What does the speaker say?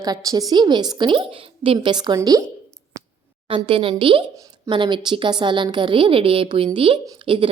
Cut చేసి వేసుకుని దింపేసుకోండి. అంతేనండి, మన మిర్చి కసాలాన్ కర్రీ రెడీ అయిపోయింది. ఇది.